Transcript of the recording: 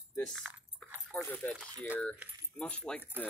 This cargo bed here, much like the